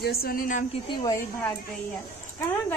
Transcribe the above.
जो सोनी नाम की थी वही भाग गई है। कहाँ?